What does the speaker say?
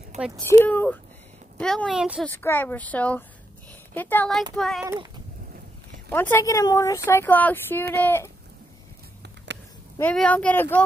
With 2 billion subscribers, so hit that like button. Once I get a motorcycle, I'll shoot it. Maybe I'll get a